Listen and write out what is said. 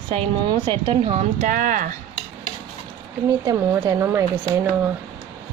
ใส่หมูใส่ต้นหอมจ้า ก็มีแต่หมูแต่หน่อไม้ไปใส่นอ